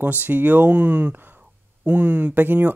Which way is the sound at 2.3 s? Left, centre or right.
Right.